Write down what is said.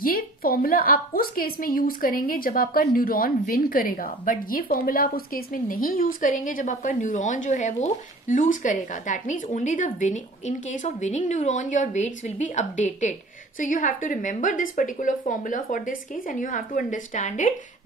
ये फॉर्मूला आप उस केस में यूज करेंगे जब आपका न्यूरॉन विन करेगा, बट ये फॉर्मूला आप उस केस में नहीं यूज करेंगे जब आपका न्यूरॉन जो है वो लूज करेगा। That means only the winning, in case of winning neuron your weights will be updated. So you have to remember this particular formula for this case and you have to understand it.